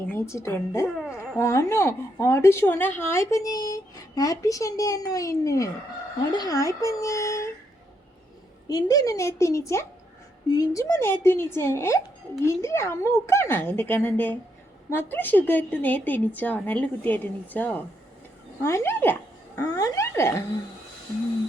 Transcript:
എണീച്ചിട്ടുണ്ട്. ആനോ ആട് Shona hi പഞ്ഞേ, happy Sunday ആണോ ഇന്ന്? ആട് ഹായ് പഞ്ഞേ. എന്ത് എന്നെ നേരത്തെ എണീച്ച? ഇഞ്ചുമ നേരത്തെ എണീച്ചേ? എന്റെ അമ്മ ഉക്കാണോ എന്റെ കണ്ണന്റെ മക്കള് സുഖമായിട്ട് നേരത്തെ എണീച്ചോ? നല്ല കുട്ടിയായിട്ട് എണീച്ചോ? അനുര അനുര.